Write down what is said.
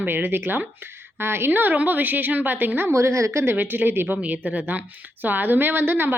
நம்ம எழுதிக்கலாம். இன்னும் ரொம்ப விசேஷம்னு பார்த்தீங்கன்னா முருகருக்கு இந்த வெற்றிலை தீபம் ஏற்றுறது தான். ஸோ அதுவுமே வந்து நம்ம.